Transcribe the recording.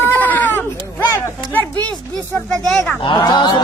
फिर 20-20 रुपए देगा। 50।